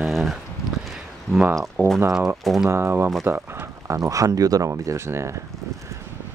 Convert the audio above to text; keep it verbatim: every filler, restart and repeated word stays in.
まあオーナー、オーナーはまたあの韓流ドラマ見てるしね。